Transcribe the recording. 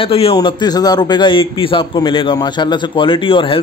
तो ये 29,000 रुपये का एक पीस आपको मिलेगा। माशाल्लाह से क्वालिटी और हेल्थ।